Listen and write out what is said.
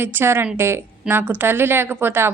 ఇచ్చారంటే నాకు తల్లి లేకపోతే ఆ.